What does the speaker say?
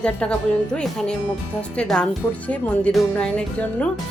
টাকা পর্যন্ত এখানে মুক্তহস্তে দান করছে মন্দির উন্নয়নের জন্য।